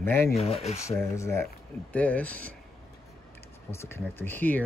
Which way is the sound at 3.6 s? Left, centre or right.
Centre.